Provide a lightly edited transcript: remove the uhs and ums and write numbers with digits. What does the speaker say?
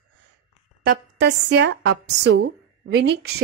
ತಪ್ತಸ್ಯ ಅಪ್ಸು.